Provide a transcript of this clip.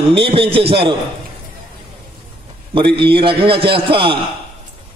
అన్నీ పెంచేశారు. మరి ఈ రకంగా చేస్తా.